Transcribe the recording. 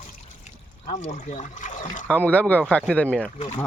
হ্যাঁ, মুখ দাও, ফাঁকনি দে মিয়া।